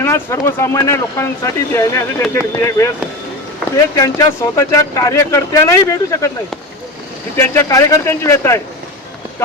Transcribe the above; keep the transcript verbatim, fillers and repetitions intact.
त्यांना सर्वसामान्य लोकांसाठी देण्यासाठी त्यांच्याकडे वेळ वेळ ते त्यांच्या स्वतःच्या कार्यकर्त्यांनाही भेटू शकत नाही. ही त्यांच्या कार्यकर्त्यांची व्यथा आहे.